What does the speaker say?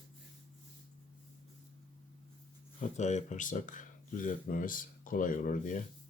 Hata yaparsak düzeltmemiz kolay olur diye.